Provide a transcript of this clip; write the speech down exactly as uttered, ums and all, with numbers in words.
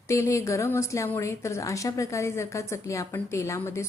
तेल हे गरम असल्यामुळे तर अशा प्रकारे जर का चकली आपण तेलामध्ये.